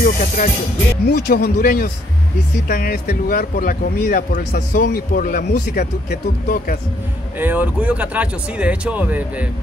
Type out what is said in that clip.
Catracho. Muchos hondureños visitan este lugar por la comida, por el sazón y por la música que tú tocas. Orgullo Catracho, sí, de hecho,